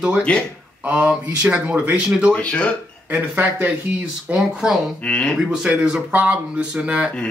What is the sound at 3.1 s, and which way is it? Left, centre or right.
Speech, right.